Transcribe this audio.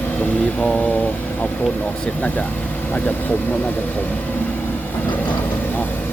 ตรงนี้พอเอาโคลนออกเสร็จน่าจะถมน่าจะถม เนาะ